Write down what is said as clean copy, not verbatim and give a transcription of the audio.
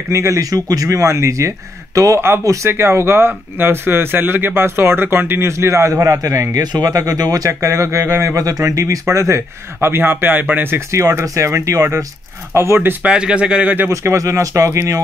Technical issue कुछ भी मान लीजिए, तो अब उससे क्या होगा, सेलर के पास तो ऑर्डर कॉन्टिन्यूसली रात भर आते रहेंगे, सुबह तक जो वो चेक करेगा, कहेगा मेरे पास तो 20 पीस पड़े थे, अब यहाँ पे आए पड़े 60 ऑर्डर, 70 ऑर्डर्स। अब वो डिस्पैच कैसे करेगा जब उसके पास उतना स्टॉक ही नहीं होगा।